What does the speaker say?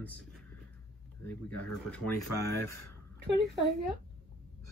I think we got her for 25. 25, yep.